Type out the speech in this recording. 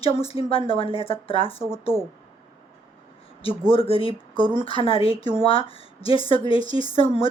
मुस्लिम बांधवांना ह्याचा त्रास होतो. जे गोरगरीब करून खाणारे किंवा जे सगळ्याशी सहमत.